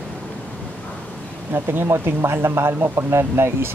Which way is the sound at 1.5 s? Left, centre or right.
Right.